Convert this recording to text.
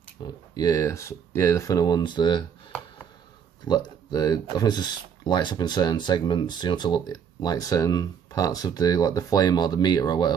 Yeah, the thinner ones, I think it's just lights up in certain segments, you know, to look like certain parts of the, like the flame or the meter.